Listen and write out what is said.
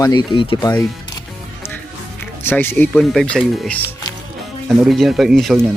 1885. Size 8.5 sa US. An original pa yung insole niya.